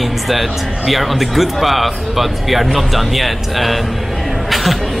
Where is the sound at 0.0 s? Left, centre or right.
Centre.